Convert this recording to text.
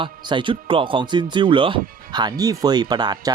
ใส่ชุดเกราะของซินซิวเหรอ หานยี่เฟยประหลาดใจ